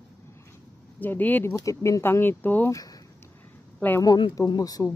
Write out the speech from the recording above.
Jadi di Bukit Bintang itu lemon tumbuh subur.